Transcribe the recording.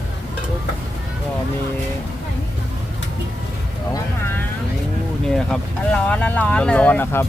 ก็มี เอา นะคะ โอ้เนี่ยครับ ร้อนร้อนเลย ร้อนๆนะครับ